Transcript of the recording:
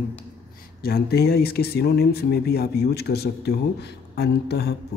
जानते हैं, या इसके सिनोनिम्स में भी आप यूज कर सकते हो अंतःपुर।